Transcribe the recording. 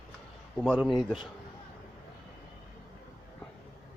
Umarım iyidir.